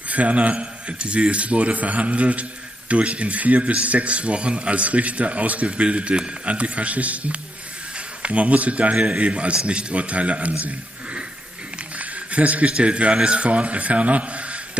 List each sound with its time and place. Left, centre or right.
0.1 s a man's voice: right
12.0 s speech: right